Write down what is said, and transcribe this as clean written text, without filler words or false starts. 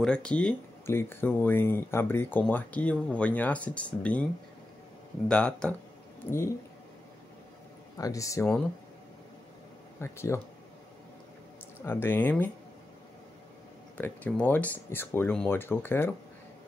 Por aqui, clico em abrir como arquivo, vou em Assets, Bin, Data e adiciono aqui, ó, ADM, Packed Mods, escolho o mod que eu quero.